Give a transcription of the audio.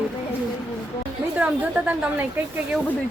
મિત્રો, આમ જોતા હતા ને તમને કંઈક કંઈક એવું બધું.